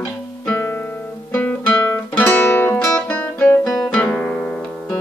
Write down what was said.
(no speech)